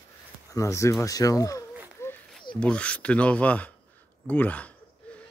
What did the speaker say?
Nazywa się on Bursztynowa Góra.